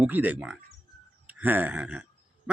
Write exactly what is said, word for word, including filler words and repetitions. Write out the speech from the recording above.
মুখই দেখবো না। হ্যাঁ হ্যাঁ হ্যাঁ।